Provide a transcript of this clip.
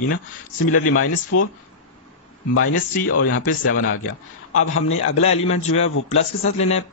ना। सिमिलरली -4, -3 और यहाँ पे 7 आ गया। अब हमने अगला एलिमेंट जो है वो प्लस के साथ लेना है।